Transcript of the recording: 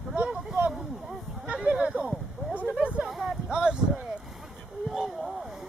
Szeroko kogu! Dawaj!